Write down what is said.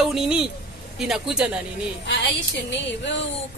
Nini inakuja na nini? Ah, issue ni wewe.